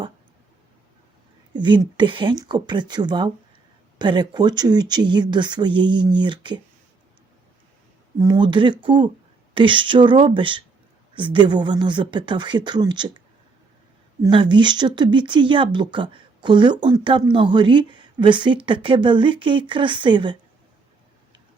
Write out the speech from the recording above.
Він тихенько працював, перекочуючи їх до своєї нірки. Мудрику, ти що робиш? Здивовано запитав хитрунчик. Навіщо тобі ці яблука, коли он там на горі висить таке велике і красиве?